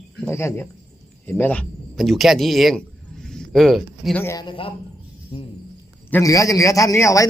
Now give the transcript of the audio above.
ก็แค่เนี้ย เห็นไหมล่ะ มันอยู่แค่นี้เอง เออ นี่น้องแอนนะครับ ยังเหลือท่านนี้เอาไว้